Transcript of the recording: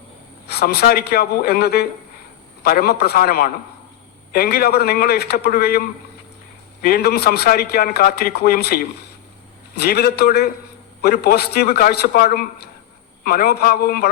സംസാരിക്കാവൂ എന്നത് പരമപ്രധാനമാണ്. എങ്കിൽ അവർ നിങ്ങളെ ഇഷ്ടപ്പെടുകയും വീണ്ടും സംസാരിക്കാൻ കാത്തിരിക്കുകയും ചെയ്യും. ജീവിതത്തോട് ഒരു പോസിറ്റീവ് കാഴ്ചപ്പാടും മനോഭാവവും.